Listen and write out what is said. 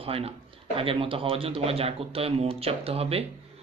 হয় না। আগের মতো হওয়ার জন্য তোমাকে যা করতে হয়, মোড চাপতে হবে।